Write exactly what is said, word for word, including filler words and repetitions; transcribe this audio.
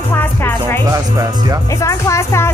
ClassPass, It's on right? ClassPass, yeah. It's on ClassPass.